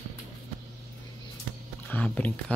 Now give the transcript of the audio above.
Ah, brincadeira.